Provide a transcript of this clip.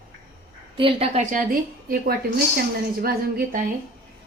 तेल टाकायच्या आधी एक वाटी मी शेंगदाण्याची भाजून घेत आहे.